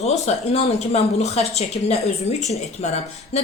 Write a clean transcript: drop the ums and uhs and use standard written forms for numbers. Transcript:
Olsa, inanın ki, mən bunu xərc çəkib nə özüm üçün etmərəm, nə.